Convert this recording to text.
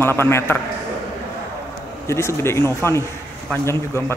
Meter. Jadi segede Innova nih, panjang juga 4.